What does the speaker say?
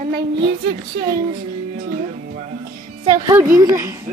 And my music changed too. So how do you like?